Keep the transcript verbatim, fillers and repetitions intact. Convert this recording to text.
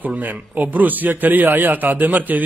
Kulmeen oo Bruusiya keliya ayaa qaaday markeedii.